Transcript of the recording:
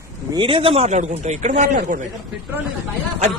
మీడియాతో మాట్లాడుకుంటా, ఇక్కడ మాట్లాడుకోవడం అది.